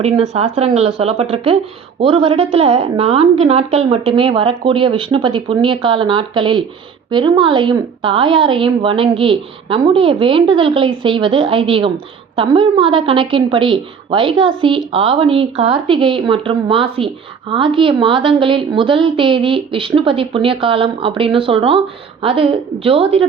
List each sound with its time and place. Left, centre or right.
0.0 s a woman's voice: right